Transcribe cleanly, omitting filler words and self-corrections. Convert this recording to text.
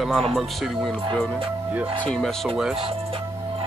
Atlanta Merc City, we in the building. Yeah. Team SOS.